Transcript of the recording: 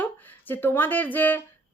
যে তোমাদের যে